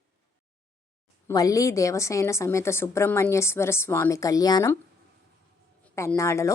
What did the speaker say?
Valli Devasena Sametha Subrahmanyeswara Swamy Kalyanam పెన్నాడలో.